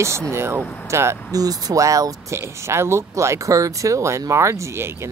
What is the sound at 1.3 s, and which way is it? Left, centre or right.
Speech, right.